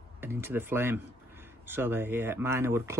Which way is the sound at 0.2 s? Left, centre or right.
Centre.